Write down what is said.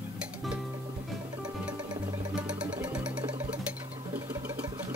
(no speech)